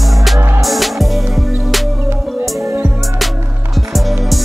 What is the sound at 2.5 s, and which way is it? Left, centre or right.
Music, right.